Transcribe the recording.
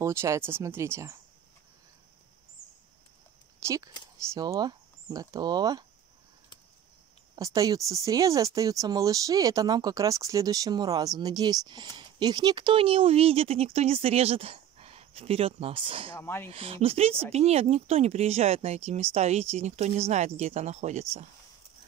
Получается, смотрите. Чик, все, готово. Остаются срезы, остаются малыши. Это нам как раз к следующему разу. Надеюсь, их никто не увидит и никто не срежет вперед нас. Да, маленькие не Ну, в принципе, нет, никто не приезжает на эти места. Видите, никто не знает, где это находится.